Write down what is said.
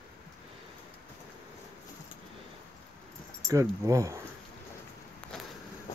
Good boy.